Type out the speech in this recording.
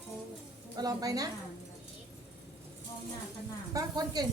ก็ลองไปนะ ป้าคนเก่ง